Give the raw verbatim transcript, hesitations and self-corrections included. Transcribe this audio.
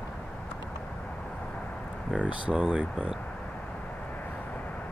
Very slowly, but.